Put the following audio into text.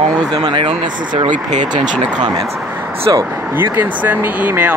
All of them, and I don't necessarily pay attention to comments. So you can send me email.